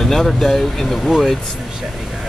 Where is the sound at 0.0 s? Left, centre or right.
Centre.